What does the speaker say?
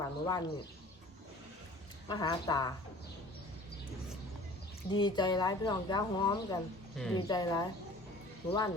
เมื่อวานนี่ มาหาตา ดีใจร้ายพี่น้องจ้าหอมกัน ดีใจร้าย เมื่อวาน